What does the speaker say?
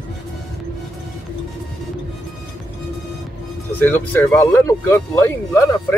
Se vocês observar lá no canto, lá na frente.